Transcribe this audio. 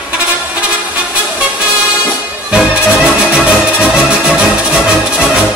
(no speech)